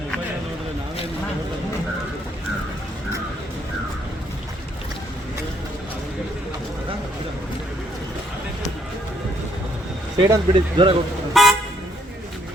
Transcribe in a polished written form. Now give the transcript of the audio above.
Side ಅಂತ ಬಿಡಿ, ಜೋರಾಗಿ ಹೋಗಿ.